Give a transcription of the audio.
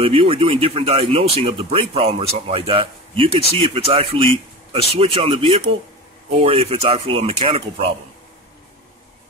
If you were doing different diagnosing of the brake problem or something like that, you could see if it's actually a switch on the vehicle or if it's actually a mechanical problem.